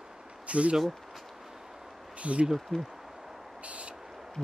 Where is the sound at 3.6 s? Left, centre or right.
Right.